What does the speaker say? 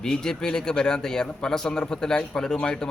ബിജെപിയിലേക്ക് വരാൻ തയ്യാറാണ്. പല സന്ദർഭത്തിലായി പലരുമായിട്ടും.